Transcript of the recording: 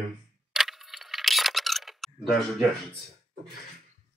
Даже держится.